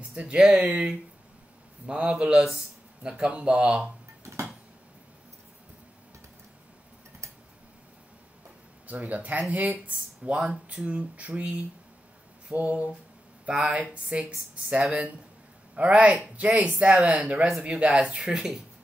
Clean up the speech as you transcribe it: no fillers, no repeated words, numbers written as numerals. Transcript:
Mr. J, Marvelous Nakamba. So we got 10 hits. 1, 2, 3, 4, 5, 6, 7. All right, J 7. The rest of you guys 3.